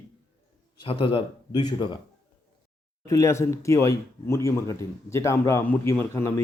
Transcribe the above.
7200 টাকা। চলে আসেন কেওয়াই মুরগি মার্কা টিন, যেটা আমরা মুরগি মার্কা নামে।